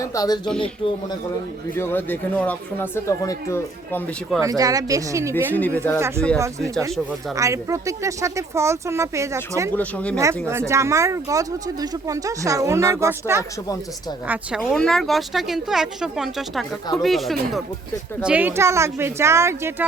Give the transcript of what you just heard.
তাদের জন্য একটু মনে করেন ভিডিও করে দেখে নেওয়ার অপশন আছে, তখন একটু কম বেশি করা যায়। মানে যারা বেশি একটু, হ্যাঁ, নিবেন, বেশি নিবে যারা 2 400 গজ নেবেন। 2 400 গজ যারা আর নিবে। প্রত্যেকটার সাথে ফলস ওড়না পেয়ে যাচ্ছেন। সবগুলোর সঙ্গে ভাইয়া, matching আছে। জামার গজ হচ্ছে 250 আর ওড়নার গজটা 150 টাকা। আচ্ছা, ওড়নার গজটা কিন্তু 150 টাকা। খুবই কালো কালার, সুন্দর। প্রত্যেকটা কালারই যেইটা লাগবে, যার যেটা।